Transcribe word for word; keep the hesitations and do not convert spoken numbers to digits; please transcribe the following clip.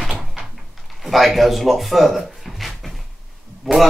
The bag goes a lot further. What